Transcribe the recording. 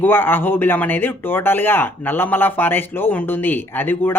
ఎగువ అహోబిలం అనేది టోటల్గా నల్లమల ఫారెస్ట్లో ఉంటుంది. అది కూడా.